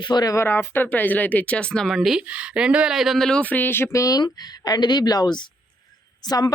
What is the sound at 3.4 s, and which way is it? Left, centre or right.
Speech, left.